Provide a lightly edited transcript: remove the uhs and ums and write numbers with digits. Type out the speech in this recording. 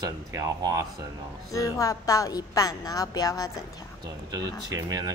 整条画深哦，就是画到一半，然后不要画整条。对，就是前面那。